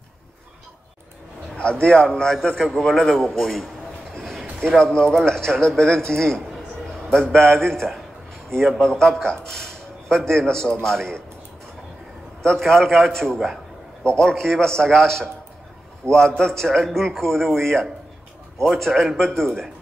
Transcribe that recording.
Haddii aanu nahay dadka gobollada waqooyi, inaad nooga lex jeclo badan tihiin badbaadinta iyo badqabka baddeenna Soomaaliyeed. Dadka halkaa jooga 90% waa dad jecel dhulkooda weeyaan oo jecel baddooda.